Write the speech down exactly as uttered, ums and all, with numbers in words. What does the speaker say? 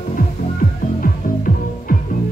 (no speech)